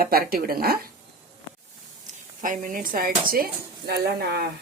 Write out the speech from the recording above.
பரட்டி விடுங்க. 5 மினிட்ஸ் ஆயிடுச்சு. நல்லா நான்